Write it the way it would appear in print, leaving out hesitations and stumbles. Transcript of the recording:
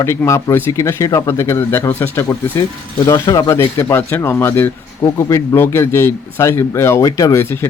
সঠিক মাপ রয়েছে কিনা সেটা আপনাদেরকে দেখানোর চেষ্টা করতেছি। তো দর্শক, আপনারা দেখতে পাচ্ছেন আমাদের কোকোপিট ব্লকের যে সাইজ ওয়েটটা রয়েছে সেটা।